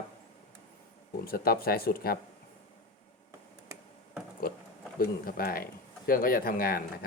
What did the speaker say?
ปุ่ม stop ซ้ายสุดครับ กดปึ้งเข้าไป เครื่องก็จะทำงานนะครับ